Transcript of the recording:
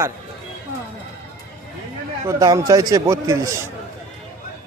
তো দাম চাইছে 32।